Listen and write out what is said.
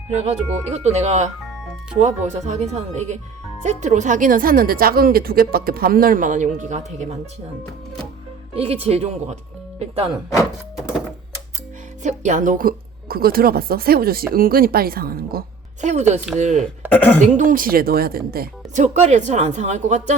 그래가지고 이것도 내가 좋아 보여서 사긴 샀는데 이게 세트로 사기는 샀는데 작은 게 두 개밖에 밥 넣을 만한 용기가 되게 많진 않다. 이게 제일 좋은 것 같아. 일단은 야, 너 그거 들어봤어? 새우젓이 은근히 빨리 상하는 거? 새우젓을 냉동실에 넣어야 된대. 젓갈이라서 잘 안 상할 것 같잖아.